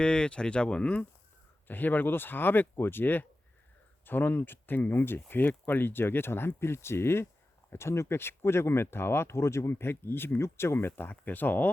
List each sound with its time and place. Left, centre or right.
0.0 s speech: centre